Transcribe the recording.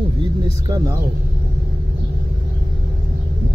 Um vídeo nesse canal.